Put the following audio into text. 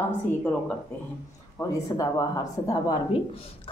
से ये ग्रो करते हैं। और ये सदाबहार भी।